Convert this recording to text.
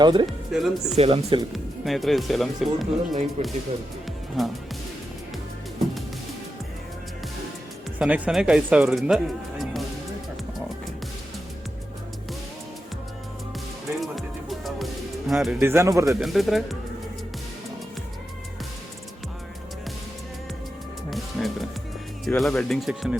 ಯಾವ್ದು ರೀ? ಸೇಲಂ. ಸೇಲಂ ಸಿಲ್ಕ್. ಸ್ನೇಹಿತರೆ, ಇದು ಸೇಲಂ ಸಿಲ್ಕ್. 4925 rupees. ಹಾಂ, ಸನೇಕ್ ಸನೇಕ್ 5000ದಿಂದ. ಓಕೆ. ಪ್ಲೇನ್ ಬರ್ತೈತಿ, ಬುಟ್ಟ ಬರ್ತೈತಿ. ಹಾಂ ರೀ, ಡಿಸೈನು ಬರ್ತೈತೆ ಏನ್ರಿ ಇದ್ರಾಗ? ಸ್ನೇಹಿತರೆ, ಇವೆಲ್ಲ ವೆಡ್ಡಿಂಗ್ ಸೆಕ್ಷನ್.